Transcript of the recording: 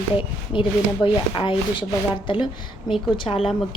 అంటే మీరు వినబోయే ఆ 5 శుభవార్తలు మీకు చాలా ముఖ్యం.